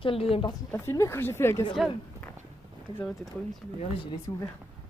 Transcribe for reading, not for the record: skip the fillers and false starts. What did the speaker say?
Quelle deuxième partie? T'as filmé quand j'ai fait la cascade? Ça aurait été trop bien de filmer. Regardez, j'ai laissé ouvert.